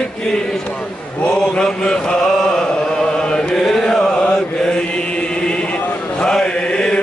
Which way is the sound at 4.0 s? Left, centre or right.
Centre.